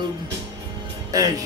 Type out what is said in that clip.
And